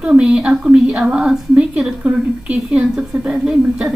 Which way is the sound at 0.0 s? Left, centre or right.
Centre.